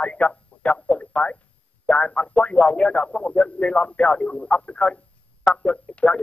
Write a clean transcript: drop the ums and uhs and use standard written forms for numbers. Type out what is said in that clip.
You have qualified. And I'm sure you are aware that some of them played last year at the African Championship where they